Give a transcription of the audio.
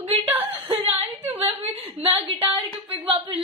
Guitar बजा रही थी मैं गिटार के पिक वापस।